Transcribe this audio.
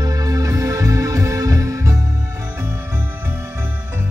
(no speech)